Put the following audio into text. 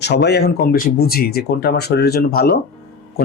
সবাই এখন কম বেশি বুঝি যে কোনটা আমার শরীরের জন্য ভালো।